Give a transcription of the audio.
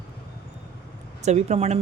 चवीप्रमाणे.